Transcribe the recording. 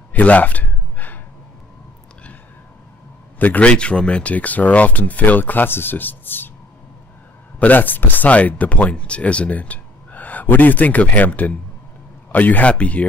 He laughed. The great romantics are often failed classicists. But that's beside the point, isn't it? What do you think of Hampton? Are you happy here?